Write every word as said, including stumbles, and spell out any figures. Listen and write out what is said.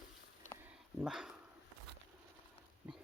เห็นปะ